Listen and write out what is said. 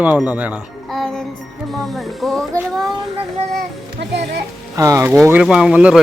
മാമൻ തന്നേണോ? രഞ്ജിത്ത് മാമൻ, ഗോകുല മാമൻ തന്നത് മറ്റേത്. ആ, ഗോകുല മാമൻ വന്ന്.